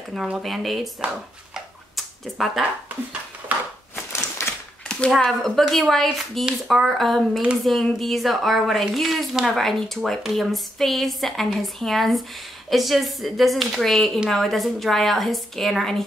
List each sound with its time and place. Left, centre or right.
0.1 s a woman's voice: centre
2.0 s a sound: centre
4.1 s typewriter: left
5.1 s a woman's voice: centre